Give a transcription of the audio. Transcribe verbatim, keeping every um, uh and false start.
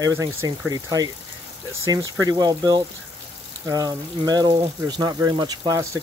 Everything seemed pretty tight. It seems pretty well built. Um, metal, there's not very much plastic.